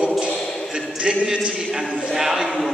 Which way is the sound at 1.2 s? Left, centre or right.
Centre.